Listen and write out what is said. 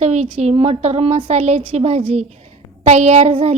चवीची मटर मसाल्याची भाजी तयार झाली.